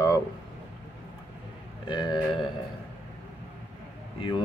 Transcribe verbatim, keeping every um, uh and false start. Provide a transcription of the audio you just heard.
É, e um.